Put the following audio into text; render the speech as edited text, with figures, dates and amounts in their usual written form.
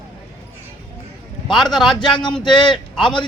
భారత రాజ్యాంగంతే.